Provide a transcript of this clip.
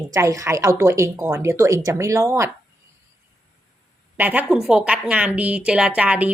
ใจใครเอาตัวเองก่อน เดี๋ยวตัวเองจะไม่รอด แต่ถ้าคุณโฟกัสงานดีเจรจาดี